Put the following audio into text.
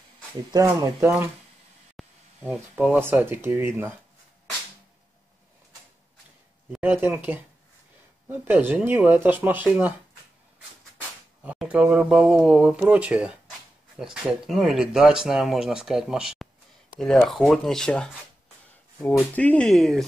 И там, и там. Вот в полосатике видно. Ятинки. Но опять же, Нива — это ж машина охотников, рыболовов и прочее, так сказать. Ну или дачная, можно сказать, машина. Или охотничья. Вот, и